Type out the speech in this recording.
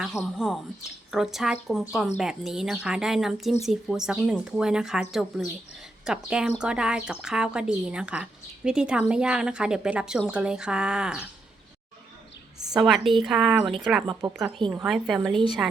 หอมๆ รสชาติกลมกล่อมแบบนี้นะคะ ได้น้ำจิ้มซีฟู้ดสักหนึ่งถ้วยนะคะ จบเลย กับแกล้มก็ได้กับข้าวก็ดีนะคะ วิธีทำไม่ยากนะคะ เดี๋ยวไปรับชมกันเลยค่ะ สวัสดีค่ะ วันนี้กลับมาพบกับหิ่งห้อย Family.